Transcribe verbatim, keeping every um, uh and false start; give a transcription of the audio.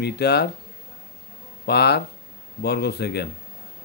Metre per বর্গ second.